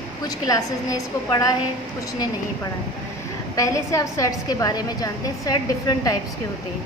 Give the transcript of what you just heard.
कुछ क्लासेस ने इसको पढ़ा है, कुछ ने नहीं पढ़ा है। पहले से आप सेट्स के बारे में जानते हैं। Set different types के होते हैं।